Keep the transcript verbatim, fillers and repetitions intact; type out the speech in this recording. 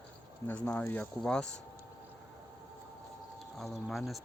Не знаю, як у вас, але в мене.